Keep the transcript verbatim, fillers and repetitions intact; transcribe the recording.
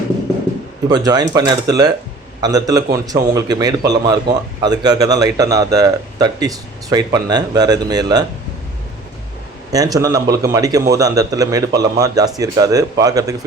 இப்போ ஜாயின் பண்ண இடத்துல அந்த இடத்துல கொஞ்சம் உங்களுக்கு மேடு பள்ளமாக இருக்கும். அதுக்காக தான் லைட்டாக நான் அதை தட்டி ஸ்ட்ரைட் பண்ணேன், வேறு எதுவுமே இல்லை. ஏன்னு சொன்னால் நம்மளுக்கு மடிக்கும் போது அந்த இடத்துல மேடு பள்ளமாக ஜாஸ்தி இருக்காது, பார்க்கறதுக்கு.